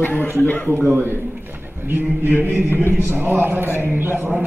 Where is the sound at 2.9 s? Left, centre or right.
Right.